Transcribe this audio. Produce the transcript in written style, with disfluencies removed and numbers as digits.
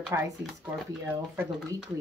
Pisces, Scorpio, for the weekly.